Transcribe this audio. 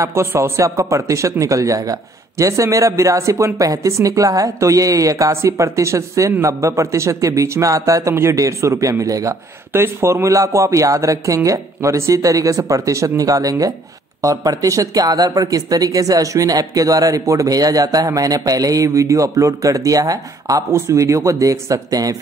आपको 100 से आपका प्रतिशत निकल जाएगा। जैसे मेरा 82.35 निकला है तो ये 81% से 90% के बीच में आता है, तो मुझे 150 रुपया मिलेगा। तो इस फॉर्मूला को आप याद रखेंगे और इसी तरीके से प्रतिशत निकालेंगे। और प्रतिशत के आधार पर किस तरीके से अश्विन ऐप के द्वारा रिपोर्ट भेजा जाता है, मैंने पहले ही वीडियो अपलोड कर दिया है, आप उस वीडियो को देख सकते हैं।